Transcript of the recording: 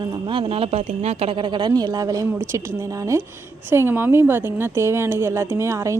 நம்ம. அதனால் பார்த்தீங்கன்னா கட கட கடன்னு எல்லா வேலையும் முடிச்சிட்டு இருந்தேன் நான். ஸோ எங்கள் மம்மியும் பார்த்தீங்கன்னா தேவையானது எல்லாத்தையுமே அரேஞ்ச்.